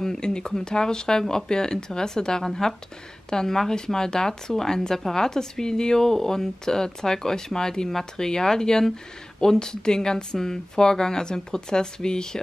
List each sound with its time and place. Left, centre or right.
0.2 s speech: left